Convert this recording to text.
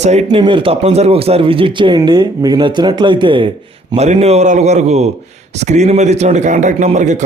సైట్ని మీరు తప్పనిసరిగా ఒకసారి విజిట్ చేయండి. మీకు నచ్చినట్లయితే మరిన్ని వివరాల కొరకు స్క్రీన్ మీద ఇచ్చినటువంటి కాంటాక్ట్ నెంబర్కి.